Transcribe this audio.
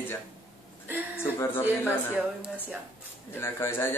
Ella. Súper Sí, dormilona. demasiado, demasiado. En la cabeza de ella.